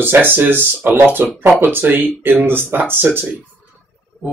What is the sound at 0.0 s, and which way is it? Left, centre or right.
Speech, right.